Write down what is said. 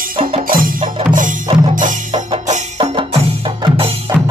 (no speech)